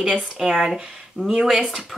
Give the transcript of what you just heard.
Latest and newest